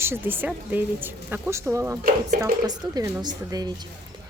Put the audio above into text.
69, а коштувала підставка 199.